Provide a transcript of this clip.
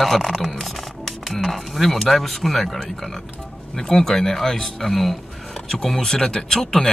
なかったと思うんです。うん。でもだいぶ少ないからいいかなと。で、今回ね、アイス、チョコムースラテ、ちょっとね、